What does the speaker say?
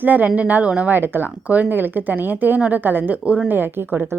2 நாள் உணவாக எடுக்கலாம். குழந்தைகளுக்கு தனியாக தேனோட கலந்து உருண்டையாக்கி கொடுக்கலாம்.